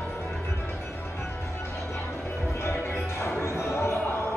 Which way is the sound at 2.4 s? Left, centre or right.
Left.